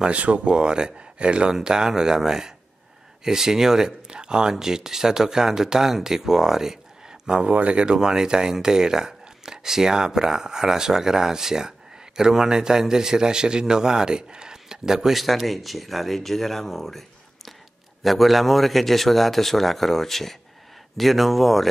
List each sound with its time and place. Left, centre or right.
0.0 s speech: right; by 15.2 s centre
15.2 s a man's voice: centre
18.0 s a man's voice: centre